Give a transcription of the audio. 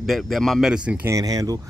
that my medicine can't handle.